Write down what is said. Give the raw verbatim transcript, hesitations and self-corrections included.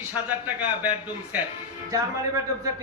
হাজার টাকা bedroom set, Germany bedroom set.